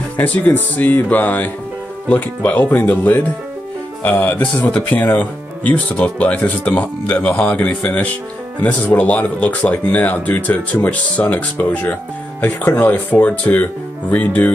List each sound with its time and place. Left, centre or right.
0.2 s speech: left